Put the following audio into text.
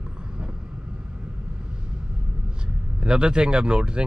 Another thing I'm noticing.